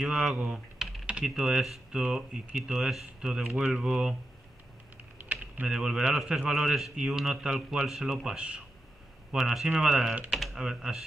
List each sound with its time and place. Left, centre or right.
0.0 s speech: centre
1.0 s typing: centre
1.3 s speech: centre
5.3 s typing: right
5.7 s speech: centre